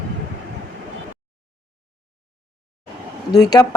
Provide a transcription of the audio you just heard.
2 cup.